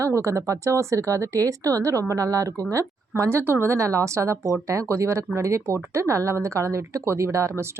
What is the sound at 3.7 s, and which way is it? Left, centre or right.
Speech, right.